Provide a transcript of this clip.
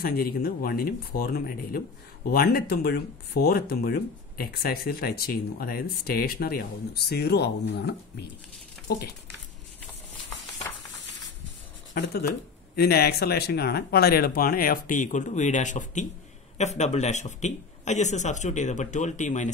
സഞ്ചരിക്കുന്നത് വണ്ണിനും ഫോറിനും ഇടയിലും. One എത്തുമ്പോഴും four എത്തുമ്പോഴും X axle touch ചെയ്യുന്നു, അതായത് സ്റ്റേഷനറി ആവുന്നു, സീറോ ആവുന്നതാണ് മീനിങ്. ഓക്കെ, അടുത്തത് ഇതിന്റെ ആക്സലേഷൻ കാണാൻ വളരെ എളുപ്പമാണ്. A of t equal to v dash of t f double dash of t. അത് ജസ്റ്റ് സബ്സ്റ്റിറ്റ്യൂട്ട് ചെയ്തപ്പോൾ 12 t minus.